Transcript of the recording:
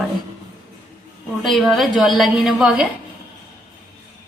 পুরোটা এইভাবে জল লাগিয়ে নেবো আগে।